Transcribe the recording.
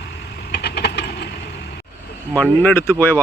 മണ്ണെടുത്ത് പോയ.